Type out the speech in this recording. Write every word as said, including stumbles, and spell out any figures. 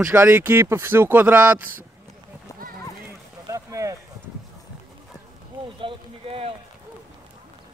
Jogar em equipa, fazer o quadrado. Já começa. Um, joga com o Miguel.